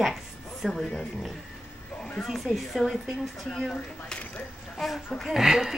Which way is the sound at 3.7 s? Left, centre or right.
Centre.